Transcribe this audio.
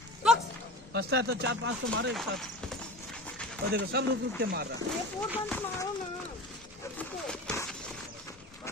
फंसता है तो 4-5 तो मारो एक साथ। और देखो सब रुक रुक के मार रहा है। ये 4 पंच मारो ना।